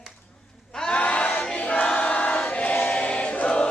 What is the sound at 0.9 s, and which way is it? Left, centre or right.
Crowd, left.